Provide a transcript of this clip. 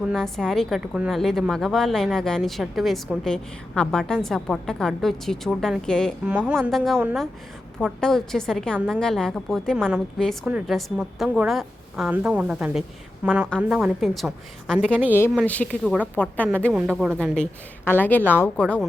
శారీ కట్టుకున్నా, లేదు మగవాళ్ళైనా కానీ షర్టు వేసుకుంటే ఆ బటన్స్ ఆ పొట్టకు అడ్డొచ్చి చూడ్డానికి మొహం అందంగా ఉన్నా పొట్ట వచ్చేసరికి అందంగా లేకపోతే మనం వేసుకున్న డ్రెస్ మొత్తం కూడా అందం ఉండదండి, మనం అందం అనిపించం. అందుకని ఏ మనిషికి కూడా పొట్ట అన్నది ఉండకూడదండి. అలాగే లావు కూడా.